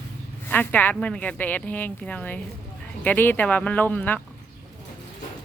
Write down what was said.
อากาศมื้อนี้ก็แดดแฮงพี่น้องเอ้ย ก็ดีแต่ว่ามันลมเนาะ